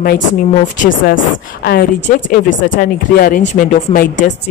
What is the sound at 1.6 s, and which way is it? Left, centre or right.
A woman's voice, left.